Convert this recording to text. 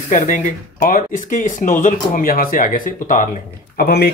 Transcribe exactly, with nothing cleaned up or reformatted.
कर देंगे और इसके इस नोजल को हम यहाँ से आगे से उतार लेंगे। अब हम एक।